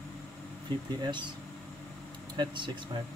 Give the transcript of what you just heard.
VPS H65.